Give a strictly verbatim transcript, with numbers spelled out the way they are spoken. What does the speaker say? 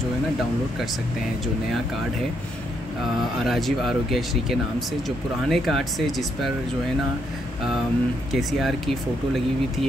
जो है ना डाउनलोड कर सकते हैं, जो नया कार्ड है राजीव आरोग्यश्री के नाम से। जो पुराने कार्ड से जिस पर जो है ना के सी आर की फ़ोटो लगी हुई थी।